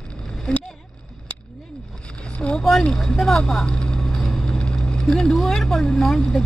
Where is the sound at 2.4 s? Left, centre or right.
Centre.